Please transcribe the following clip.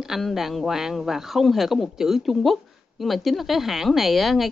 Anh đàng hoàng và không hề có một chữ Trung Quốc. Nhưng mà chính là cái hãng này á, ngay.